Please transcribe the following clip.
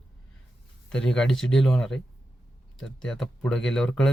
तर ही गाडीची डील होणार आहे, तर ते आता पुढं गेल्यावर कळेल.